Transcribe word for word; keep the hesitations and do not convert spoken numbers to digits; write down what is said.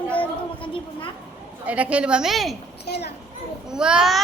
তোমাকে দিব না। এটা খেলবো আমি। খেলাম। ওয়া।